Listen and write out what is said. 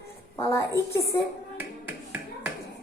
Valla ikisi.